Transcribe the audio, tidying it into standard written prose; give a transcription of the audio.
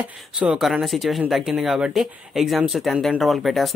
So corona situation తగ్గింది కాబట్టి exams 10th inter వాళ్ళకి పెట్టేస్తున్నారు.